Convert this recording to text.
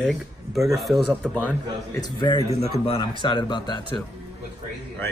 Big burger fills up the bun. It's very good looking bun. I'm excited about that too. All right.